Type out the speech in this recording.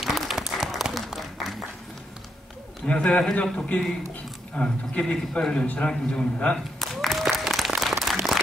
안녕하세요. 해적 도깨비 깃발을 연출한 김정우입니다.